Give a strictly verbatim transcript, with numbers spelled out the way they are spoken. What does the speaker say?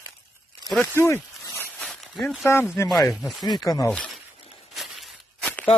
Працюй. Він сам знімає на свій канал.